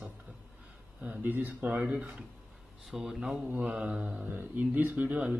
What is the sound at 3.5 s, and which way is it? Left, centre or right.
A man's voice, right.